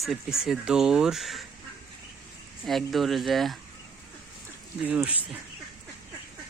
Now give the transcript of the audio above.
পিছে দৌড়, এক দৌড়ে যায় দিকে উঠছে।